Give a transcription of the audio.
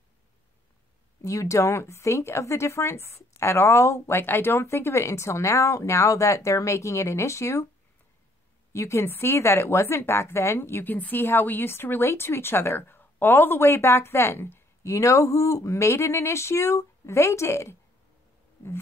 You don't think of the difference at all. Like, I don't think of it until now, now that they're making it an issue. You can see that it wasn't back then. You can see how we used to relate to each other all the way back then. You know who made it an issue? They did.